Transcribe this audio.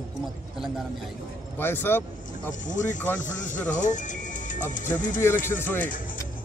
हुकूमत तेलंगाना में आएगी। भाई साहब, अब पूरी कॉन्फिडेंस में रहो। अब जब भी इलेक्शन हुए।